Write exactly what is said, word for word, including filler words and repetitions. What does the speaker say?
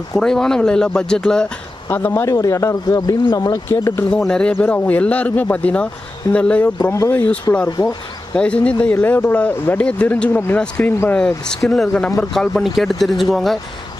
குறைவான விலையில் பட்ஜெட்டில் அந்த மாதிரி ஒரு இடம் இருக்குது அப்படின்னு நம்மளாம் கேட்டுட்டு இருந்தோம் நிறைய பேர். அவங்க எல்லாருமே பார்த்தீங்கன்னா இந்த லேஅவுட் ரொம்பவே யூஸ்ஃபுல்லாக இருக்கும். தயவு செஞ்சு இந்த லேஅவுட்டோட விடையை தெரிஞ்சுக்கணும் அப்படின்னா ஸ்க்ரீன் ஸ்க்ரீனில் இருக்க நம்பருக்கு கால் பண்ணி கேட்டு தெரிஞ்சுக்குவாங்க.